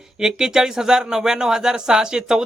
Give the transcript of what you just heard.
41,000, 99,614.